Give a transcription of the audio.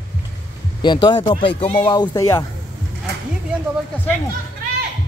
Y entonces, Tope, ¿cómo va usted ya? Aquí viendo a ver qué hacemos.